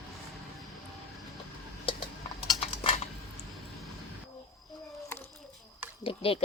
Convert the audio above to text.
เด็กๆ